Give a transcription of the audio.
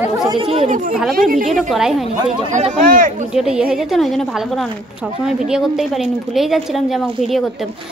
বসে গেছি। ভালো করে ভিডিওটা করাই হয়নি, সেই যখন তখন ভিডিওটা ইয়ে হয়ে যাচ্ছে না, ওই জন্য ভালো করে সবসময় ভিডিও করতেই পারিনি, ভুলেই যাচ্ছিলাম যে আমাকে ভিডিও করতে হবে।